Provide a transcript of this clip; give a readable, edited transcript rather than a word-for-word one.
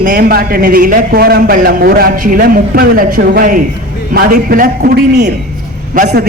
மேம்பாட்டு நிதியில கோரம்பள்ளம் ஊராட்சியில 30 லட்சம் ரூபாய் மதிப்புல குடிநீர் வசதி